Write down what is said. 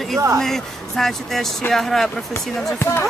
І вони, знаючи те, що я граю професійно вже в футбол,